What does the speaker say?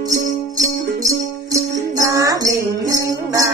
Ba bình.